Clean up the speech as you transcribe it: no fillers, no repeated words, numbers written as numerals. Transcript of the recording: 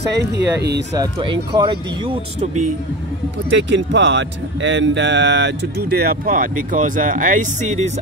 Say here is to encourage the youths to be taking part and to do their part, because I see this.